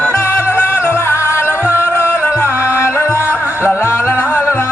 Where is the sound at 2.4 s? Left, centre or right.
Right.